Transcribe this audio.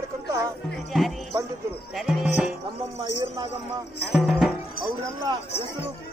ಅಂತ ಬಂದಿದ್ದರು. ನಮ್ಮಮ್ಮ ಈರ್ನಾಗಮ್ಮ ಅವರೆಲ್ಲ ಹೆಸರು.